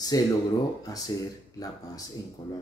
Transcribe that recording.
Se logró hacer la paz en Colombia.